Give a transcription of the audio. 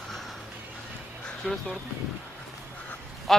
Şurası orada.